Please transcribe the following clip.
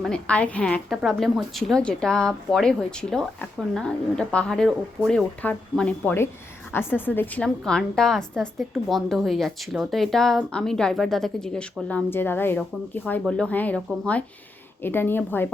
মানে আরেক, হ্যাঁ, একটা প্রবলেম হচ্ছিলো যেটা পরে হয়েছিল, এখন না, ওটা পাহাড়ের ওপরে ওঠার মানে পরে আস্তে আস্তে দেখছিলাম কানটা আস্তে আস্তে একটু বন্ধ হয়ে যাচ্ছিলো। তো এটা আমি ড্রাইভার দাদাকে জিজ্ঞেস করলাম যে দাদা এরকম কি হয়? বললো হ্যাঁ এরকম হয়, এটা নিয়ে ভয়।